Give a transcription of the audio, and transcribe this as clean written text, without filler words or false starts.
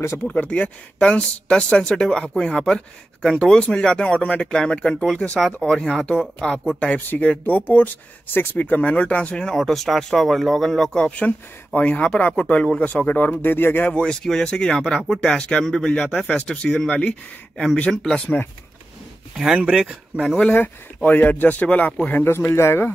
Support करती है। Touch sensitive आपको यहाँ पर कंट्रोल्स मिल जाते हैं automatic climate control के साथ। और यहाँ तो आपको टाइप सी के 2 पोर्ट्स, 6 स्पीड का manual transmission, auto start stop और लॉक अनलॉक का ऑप्शन। और यहाँ पर आपको 12 वोल्ट का सॉकेट और दे दिया गया है, वो इसकी वजह से कि यहाँ पर आपको डैश कैम भी मिल जाता है फेस्टिव सीजन वाली एम्बिशन प्लस में। Hand brake manual है और ये एडजस्टेबल आपको हैंडल्स मिल जाएगा।